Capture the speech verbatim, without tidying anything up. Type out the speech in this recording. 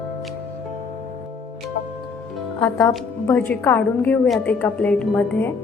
आता भजी काढून घेऊयात एका प्लेटमध्ये.